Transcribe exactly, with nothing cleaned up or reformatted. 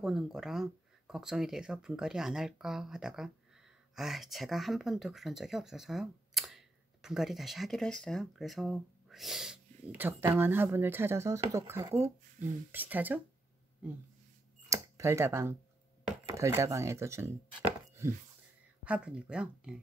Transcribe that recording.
보는 거라 걱정이 돼서 분갈이 안 할까 하다가 아, 제가 한 번도 그런 적이 없어서요. 분갈이 다시 하기로 했어요. 그래서 적당한 화분을 찾아서 소독하고, 음, 비슷하죠? 음, 별다방, 별다방에서 준 화분이고요. 예.